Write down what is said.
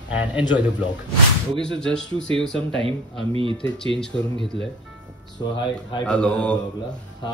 And enjoy the vlog. Okay, so just to save some time आम्ही इथे change करून घेतलंय. So hi hi. Hello. हा.